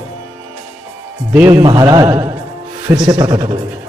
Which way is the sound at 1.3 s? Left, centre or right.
Centre.